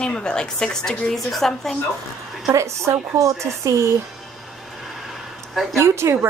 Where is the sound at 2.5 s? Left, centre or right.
Right.